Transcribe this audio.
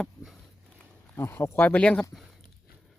เอาควายไปเลี้ยงครับ